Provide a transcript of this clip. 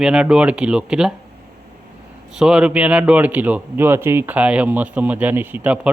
રૂપિયાના 1.5 કિલો. કેટલા? 100 રૂપિયાના 1.5 કિલો. જો આ ચેવી ખાય મસ્ત મજાની સીતાફળ.